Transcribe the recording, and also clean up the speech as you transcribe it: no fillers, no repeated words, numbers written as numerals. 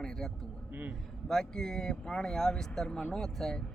રહેતું હોય. બાકી પાણી આ વિસ્તારમાં ન થાય.